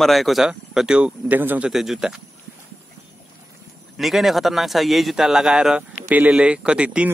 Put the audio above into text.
रहेको छ र त्यो देख्न सक्नुहुन्छ त्यो जुत्ता निकै नै खतरनाक छ। यही जुत्ता लगाएर पेलेले कति 3।